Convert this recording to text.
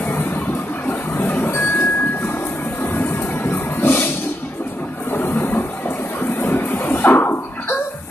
(no speech)